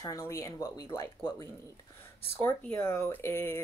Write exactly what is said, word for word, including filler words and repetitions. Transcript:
Internally and what we like, what we need. Scorpio is